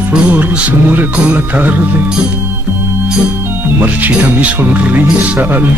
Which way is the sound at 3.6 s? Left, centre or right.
Right.